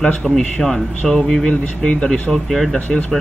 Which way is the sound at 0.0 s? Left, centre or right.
Centre.